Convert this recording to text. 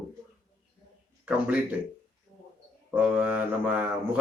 Complete நம்ம.